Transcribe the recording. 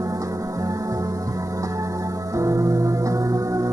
(no speech)